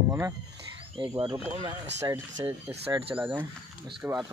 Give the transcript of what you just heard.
मैं एक बार रुको, मैं इस साइड से इस साइड चला जाऊँ, उसके बाद।